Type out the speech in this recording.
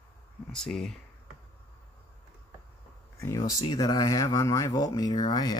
Let's see. And you will see that I have on my voltmeter, I